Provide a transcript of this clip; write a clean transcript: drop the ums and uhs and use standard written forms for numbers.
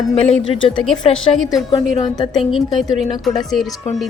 ಆದಮೇಲೆ ಇದ್ರ ಜೊತೆಗೆ ಫ್ರೆಶ್ ಆಗಿ ತುರ್ಕೊಂಡಿರುವಂಥ ತೆಂಗಿನಕಾಯಿ ತುರಿನ ಕೂಡ ಸೇರಿಸ್ಕೊಂಡಿದ್ದೀನಿ.